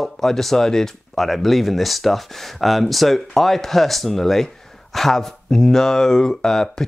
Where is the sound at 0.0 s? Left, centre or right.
Centre.